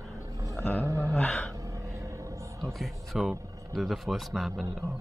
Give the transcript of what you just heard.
Okay, so this is the first mammal of